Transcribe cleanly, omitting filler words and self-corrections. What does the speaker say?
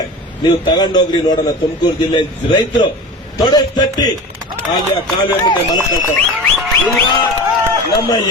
ನೀವು ತಗೊಂಡೋಗ್ರಿ ನೋಡೋಣ. ತುಮಕೂರು ಜಿಲ್ಲೆ ರೈತರು ತೊಡೆ ತಟ್ಟಿ ಅಲ್ಲಿ ಆ ಕಾಲುವೆ ಮುಂದೆ ಮಲ್ಕೊಳ್ತಾರೆ. ಇಲ್ಲ ನಮ್ಮ.